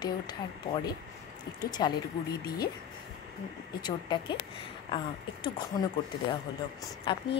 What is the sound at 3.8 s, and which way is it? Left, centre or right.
Speech, centre.